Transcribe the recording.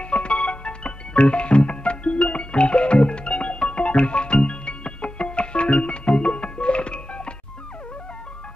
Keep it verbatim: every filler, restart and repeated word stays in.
(no speech)